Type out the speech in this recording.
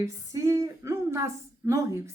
Всі, ну, у нас ноги.